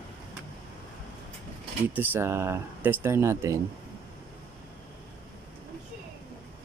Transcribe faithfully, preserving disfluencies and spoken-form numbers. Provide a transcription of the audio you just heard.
Dito sa tester natin,